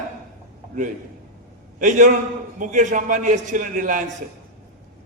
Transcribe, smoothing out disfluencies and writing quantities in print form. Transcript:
রয়েছে। এই ধরুন মুকেশ আম্বানি এসেছিলেন রিলায়েন্সে।